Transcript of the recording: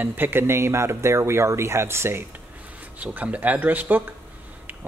And pick a name out of there we already have saved. So we'll come to address book.